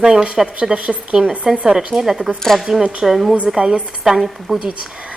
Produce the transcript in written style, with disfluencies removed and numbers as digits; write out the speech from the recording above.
Znają świat przede wszystkim sensorycznie, dlatego sprawdzimy, czy muzyka jest w stanie pobudzić